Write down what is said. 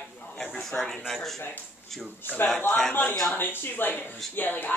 Every Friday night, Perfect. She would light Spent a lot of money candles. on it. She's like, yeah, like.